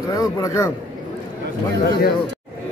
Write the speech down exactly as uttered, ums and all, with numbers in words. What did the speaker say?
Traemos por acá. Gracias.